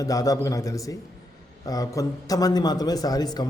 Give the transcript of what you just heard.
దాదాపుగా నాకు తెలిసి. కొంతమంది మాత్రమే శారీస్.